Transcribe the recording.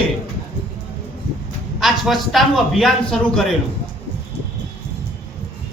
આ સ્વચ્છતાનું અભિયાન શરૂ કરેલું.